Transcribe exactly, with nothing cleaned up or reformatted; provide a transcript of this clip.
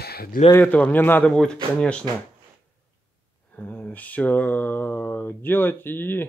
Для этого мне надо будет, конечно, все делать и.